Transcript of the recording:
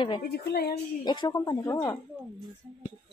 बिदिखौ लाया। 100 कम्पानिखौ।